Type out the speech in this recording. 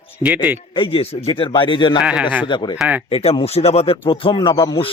গেটে? এই যে গেটের বাইরে যে নারকেল গাছ সোজা করে, এটা মুর্শিদাবাদের প্রথম নবাব।